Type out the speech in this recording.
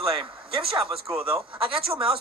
Lame. Gift shop was cool though. I got you a mouse.